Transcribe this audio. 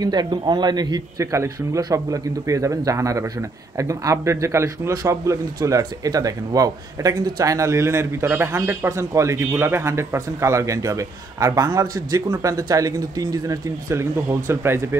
কিন্তু একদম অনলাইনে হিট যে কালেকশনগুলো সবগুলো কিন্তু পেয়ে যাবেন জাহানারা ফ্যাশনে। একদম আপডেট যে কালেকশনগুলো সবগুলো কিন্তু চলে আসছে। এটা দেখেন, ওয়াও, এটা কিন্তু চায়না লিলেনের ভিতরে হবে, 100% কোয়ালিটিফুল হবে, 100% কালার গ্যারান্টি হবে। আর বাংলাদেশের যে কোনো প্রান্তে চাইলে কিন্তু 3 ডিজাইনের 3 পিস হলে কিন্তু হোলসেল প্রাইসে পেয়ে।